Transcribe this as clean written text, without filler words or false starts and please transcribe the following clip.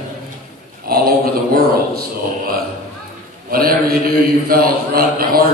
All over the world. So whatever you do, you fellas run the horse.